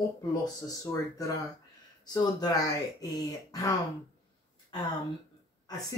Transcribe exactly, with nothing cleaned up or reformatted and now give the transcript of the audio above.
Oplossen zodra, zodra een um, um, a.